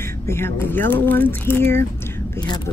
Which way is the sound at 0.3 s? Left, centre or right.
Centre.